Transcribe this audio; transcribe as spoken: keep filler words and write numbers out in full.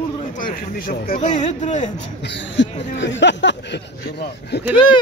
طيب كيف نيشان. غيهد راه.